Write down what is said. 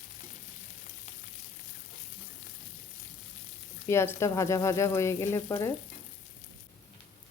পেঁয়াজটা ভাজা ভাজা হয়ে গেলে পরে।